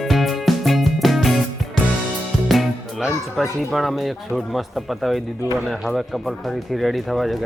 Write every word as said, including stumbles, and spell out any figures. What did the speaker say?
Lunch પછી પણ અમે એક શૂટ મસ્ત પતાવી દીધું અને હવે કપલ ફરીથી રેડી થવા.